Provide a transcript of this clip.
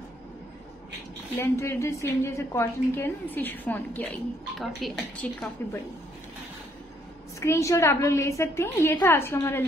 Length width same जैसे cotton के है ना, इसी शिफॉन की आएगी, काफी अच्छी, काफी बड़ी। स्क्रीनशॉट आप लोग ले सकते हैं। ये था आज का हमारा।